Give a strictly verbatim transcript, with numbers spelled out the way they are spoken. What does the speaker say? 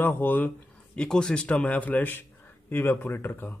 Whole ecosystem है flash evaporator का।